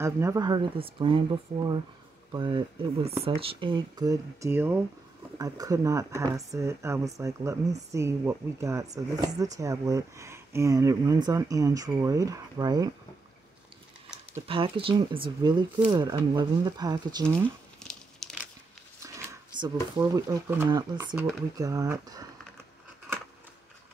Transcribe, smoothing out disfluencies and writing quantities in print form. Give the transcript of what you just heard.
I've never heard of this brand before, but it was such a good deal. I could not pass it. I was like, let me see what we got. So this is the tablet, and it runs on Android, right? The packaging is really good. I'm loving the packaging. So before we open that, let's see what we got.